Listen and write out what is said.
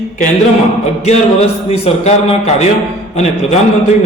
કેન્દ્રમાં 11 વર્ષની સરકારના કાર્ય અને પ્રધાનમંત્રી.